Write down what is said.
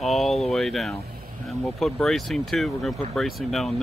All the way down. And we'll put bracing too. We're going to put bracing down.